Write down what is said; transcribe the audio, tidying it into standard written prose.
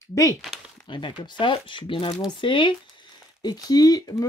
B. Et bien comme ça, je suis bien avancée. Et qui me